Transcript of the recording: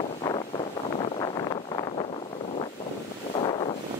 (no speech)